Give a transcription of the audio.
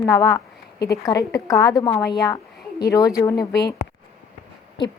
ఇది కరెక్ట్ కాదు మామయ్య. ఈరోజు నువ్వే.